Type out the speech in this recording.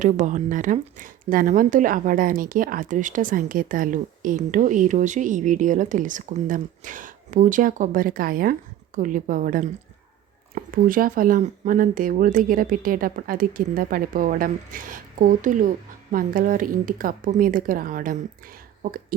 బాగున్నారా? ధనవంతులు అవ్వడానికి అదృష్ట సంకేతాలు ఏంటో ఈరోజు ఈ వీడియోలో తెలుసుకుందాం. పూజా కొబ్బరికాయ కుళ్ళిపోవడం, పూజా ఫలం మనం దేవుడి దగ్గర పెట్టేటప్పుడు అది కింద పడిపోవడం, కోతులు మంగళవారం ఇంటి కప్పు మీదకు రావడం, ఒక.